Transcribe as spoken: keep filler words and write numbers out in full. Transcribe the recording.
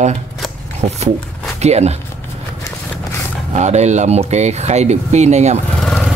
Hộp phụ kiện à. À, đây là một cái khay đựng pin anh em ạ.